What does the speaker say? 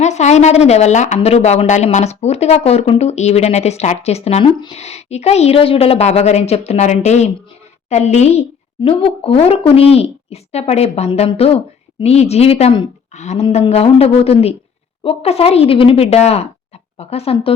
సాయినాథుని దయవల్ల అందరూ బాగుండాలని మనస్ఫూర్తిగా కోరుకుంటూ ఈ వీడియోని అయితే స్టార్ట్ చేస్తున్నాను. ఇక ఈ రోజు వీడియోలో బాబాగారు ఏం చెప్తున్నారంటే, తల్లి, నువ్వు కోరుకుని ఇష్టపడే బంధంతో నీ జీవితం ఆనందంగా ఉండబోతుంది. ఒక్కసారి ఇది విను బిడ్డా, తప్పక.